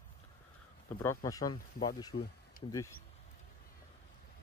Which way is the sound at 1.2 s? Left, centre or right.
Centre.